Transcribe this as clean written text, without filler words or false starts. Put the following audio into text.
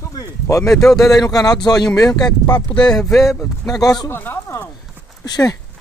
Pode meter o dedo aí no canal do Zoinho mesmo, que é pra poder ver o negócio. Canal não. Oxê.